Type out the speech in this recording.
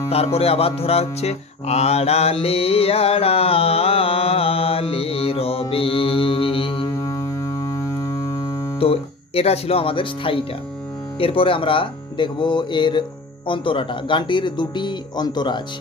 তারপরে আবার ধরা হচ্ছে আড়ালে আড়ালে রবে। তো এটা ছিল আমাদের স্থায়ীটা। এরপরে আমরা দেখব এর অন্তরাটা। গানটির দুটি অন্তরা আছে।